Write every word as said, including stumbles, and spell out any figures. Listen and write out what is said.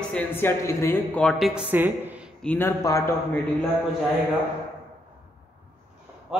N C E R T लिख रही है, कॉर्टेक्स से inner part of medulla को जाएगा। और।